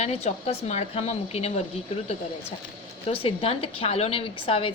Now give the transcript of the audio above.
ચોક્કસ માળખામાં મૂકીને વર્ગીકૃત કરે છે. તો સિદ્ધાંત ખ્યાલોને વિકસાવે.